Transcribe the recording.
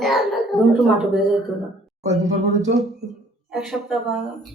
দুটো মাঠে বেজে যেত না। কয়দিন পর পর হতো? এক সপ্তাহ বা।